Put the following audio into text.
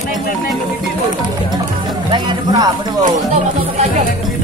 Lagi ada berapa tu, Bau?